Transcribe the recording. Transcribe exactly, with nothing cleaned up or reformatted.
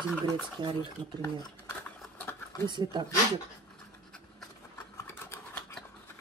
Один грецкий орех, например. Если так будет.